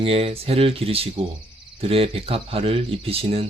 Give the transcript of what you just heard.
중에 새를 기르시고 들의 백합화를 입히시는.